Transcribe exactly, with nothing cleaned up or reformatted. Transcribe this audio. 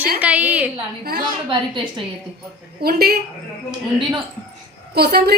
ಮೆಣಸಿನ್ಕಾಯಿ. ಇಲ್ಲ, ನಿಜವಾಗ್ಲೂ ಭಾರಿ ಟೇಸ್ಟ್ ಆಗೈತಿ. ಉಂಡಿ. ಉಂಡಿನೂ. ಕೋಸಂಬರಿ.